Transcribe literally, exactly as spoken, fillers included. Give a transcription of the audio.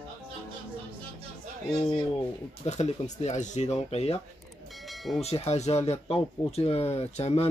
ودخل لكم سليعه جديدة ونقيه وشي حاجة اللي top وثمن.